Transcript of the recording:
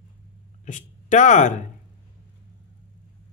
Star.